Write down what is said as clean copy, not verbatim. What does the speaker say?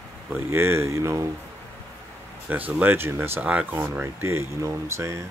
But yeah, you know, that's a legend. That's an icon right there. You know what I'm saying?